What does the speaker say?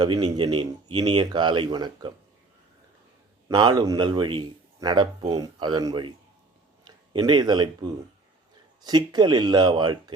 கவிநெஞ்சனின் இனிய காலை வணக்கம். நாளும் நல்வழி, நடப்போம் அதன் வழி. இன்றைய தலைப்பு சிக்கல் இல்லா வாழ்க்கை.